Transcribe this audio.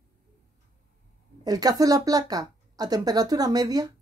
El cazo y la placa a temperatura media.